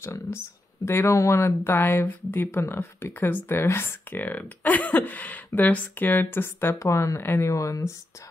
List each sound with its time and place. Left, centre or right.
0.0 s speech: left
6.8 s speech: left